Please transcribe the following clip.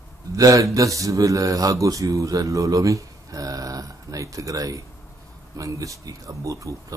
ደስ ዝብል ሃጎስ እዩ ዘሎ ሎሚ። ናይ ትግራይ መንግስቲ ኣብ ቦቱ።